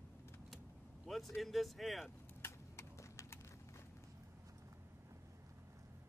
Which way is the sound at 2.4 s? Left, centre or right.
Left.